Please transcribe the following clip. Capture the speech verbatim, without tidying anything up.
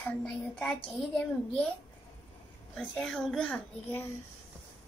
Hình này người ta chỉ để mình ghép. Mình sẽ không cứ hình này ra.